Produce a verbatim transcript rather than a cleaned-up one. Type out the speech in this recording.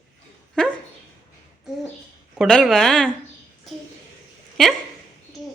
ಹಾಂ, ಕೊಡಲ್ವಾ? ಹಾಂ.